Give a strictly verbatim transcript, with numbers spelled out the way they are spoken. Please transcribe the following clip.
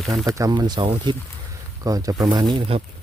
งานประจำวันเสาร์อาทิตย์ ก็จะประมาณนี้นะครับ